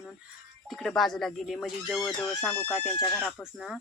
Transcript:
म्हणून तिकडे बाजूला गेले. म्हणजे जवळजवळ सांगू का, त्यांच्या घरापासनं.